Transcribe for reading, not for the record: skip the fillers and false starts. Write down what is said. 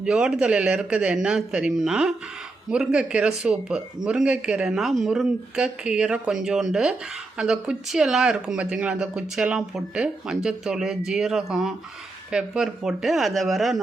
ஜோடுதலையில் இருக்கிறது என்ன தெரியும்னா முருங்கைக்கீரை சூப்பு. முருங்கைக்கீரைனா முருங்கைக்கீரை கொஞ்சோண்டு அந்த குச்சியெல்லாம் இருக்கும் பார்த்திங்களா, அந்த குச்சியெல்லாம் போட்டு மஞ்சத்தூள், ஜீரகம், பெப்பர் போட்டு அதை வர.